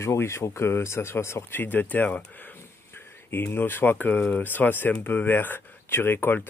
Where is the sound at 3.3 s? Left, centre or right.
Left.